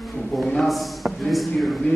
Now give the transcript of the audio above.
Около нас, близки, роднини.